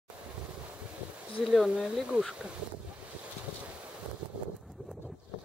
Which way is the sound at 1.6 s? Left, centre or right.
Right.